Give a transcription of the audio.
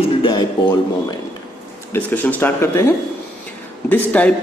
Dipole moment. Discussion start करते हैं। This type.